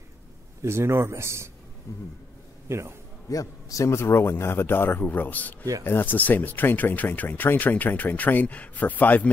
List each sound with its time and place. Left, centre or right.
0.6 s speech: right
1.9 s a sound: left
2.7 s speech: right
3.3 s a man's voice: left